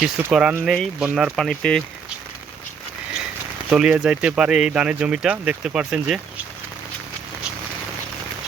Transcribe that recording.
কিছু করার নেই, বন্যার পানিতে তলিয়ে যাইতে পারে এই ধানের জমিটা। দেখতে পারছেন যে।